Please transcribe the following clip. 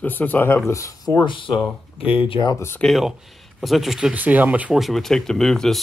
Just since I have this force gauge out, the scale, I was interested to see how much force it would take to move this.